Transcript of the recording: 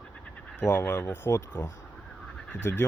Плаває в охотку. І тоді.